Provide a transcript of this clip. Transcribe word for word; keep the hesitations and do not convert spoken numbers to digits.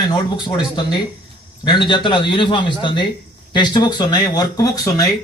Note books కూడా ఇస్తుంది. రెండు జతల యూనిఫామ్ ఇస్తుంది. టెక్స్ట్ బుక్స్ ఉన్నాయి, వర్క్ బుక్స్ ఉన్నాయి.